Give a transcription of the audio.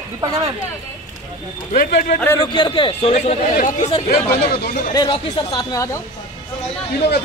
Wait wait wait. अरे रुकिए रुकिए, solo solo Rocky sir, दोनों का, दोनों। अरे रॉकी सर साथ में आ जाओ। तीनों का।